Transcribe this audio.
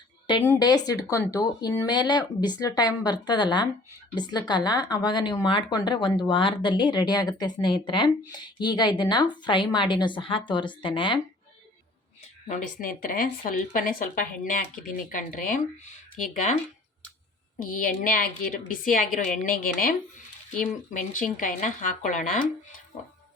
10 days ಇಟ್ಕೊಂತು. ಇನ್ಮೇಲೆ ಬಿಸಿಲು time ಬರ್ತದಲ್ಲ, ಬಿಸಿಲು ಕಾಲ, ಆವಾಗ ನೀವು ಮಾಡಿಕೊಂಡ್ರೆ ಒಂದು ವಾರದಲ್ಲಿ ರೆಡಿ ಆಗುತ್ತೆ ಸ್ನೇಹಿತರೆ. ಈಗ ಇದನ್ನು ಫ್ರೈ ಮಾಡಿನೂ ಸಹ ತೋರಿಸ್ತೇನೆ. ನೋಡಿ ಸ್ನೇಹಿತರೆ, ಸ್ವಲ್ಪನೇ ಸ್ವಲ್ಪ ಎಣ್ಣೆ ಹಾಕಿದ್ದೀನಿ ಕಣ್ರಿ. ಈಗ ಈ ಎಣ್ಣೆ ಆಗಿರೋ, ಬಿಸಿ ಆಗಿರೋ ಎಣ್ಣೆಗೇ ಈ ಮೆಣಸಿನ್ಕಾಯಿನ ಹಾಕ್ಕೊಳ್ಳೋಣ.